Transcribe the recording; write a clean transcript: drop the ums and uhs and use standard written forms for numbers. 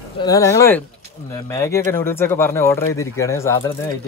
ഞങ്ങള് മാഗിയൊക്കെ നൂഡിൽസ് ഒക്കെ പറഞ്ഞ് ഓർഡർ ചെയ്തിരിക്കുകയാണ്. സാധനത്തിന് വെയിറ്റ്.